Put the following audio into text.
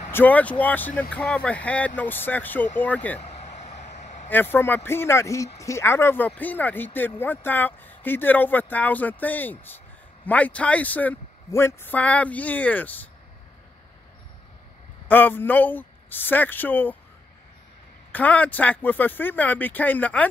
George Washington Carver had no sexual organ. And from a peanut, he out of a peanut, he did over 1,000 things. Mike Tyson went 5 years of no sexual contact with a female and became the